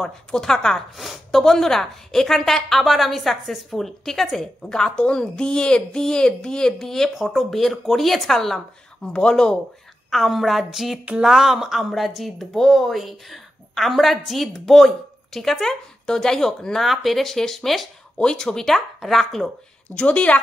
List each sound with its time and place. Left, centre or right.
0.0 s a woman's voice: centre
4.6 s speech: centre
7.2 s a woman's voice: centre
9.1 s speech: centre
10.1 s a woman's voice: centre
16.8 s a woman's voice: centre
18.1 s speech: centre
19.9 s a woman's voice: left